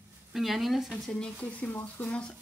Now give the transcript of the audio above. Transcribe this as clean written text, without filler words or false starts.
Ya ni les enseñé qué hicimos. Fuimos